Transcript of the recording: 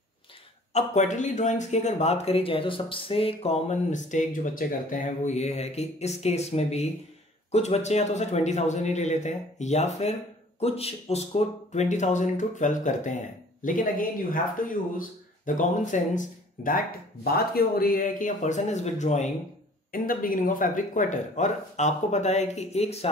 अब quarterly drawings की अगर बात करी जाए तो सबसे कॉमन मिस्टेक जो बच्चे करते हैं वो ये है कि इस केस में भी कुछ बच्चे या तो उसे 20,000 ही ले लेते हैं या फिर कुछ उसको 20,000 इंटू 12 करते हैं। लेकिन again you have to use the common sense that बात क्या हो रही है कि a person is withdrawing in the beginning of every quarter, और आपको पता है कि एक साल।